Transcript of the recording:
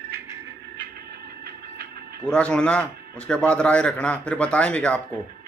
पूरा सुनना, उसके बाद राय रखना, फिर बताएं भी क्या आपको।